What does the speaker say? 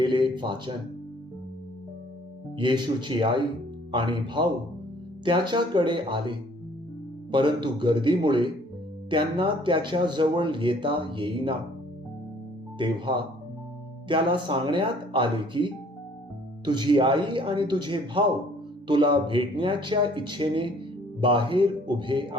वाचन. येशूची आई आणि भाऊ त्याच्याकडे आले, परंतु गर्दीमुळे त्यांना त्याच्या जवळ येता येईना. तेव्हा त्याला सांगण्यात आले की, तुझी आई आणि तुझे भाऊ तुला भेटण्याच्या इच्छेने बाहेर उभे.